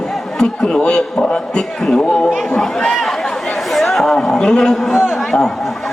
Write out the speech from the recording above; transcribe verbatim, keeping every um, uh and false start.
ತಿಕ್ರು ಯಪ್ಪ, ತಿಕ್ರು. ಹಾ. ಗುರುಗಳು. ಹಾ.